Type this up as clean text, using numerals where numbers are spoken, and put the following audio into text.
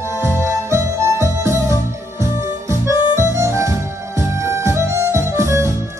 (no speech)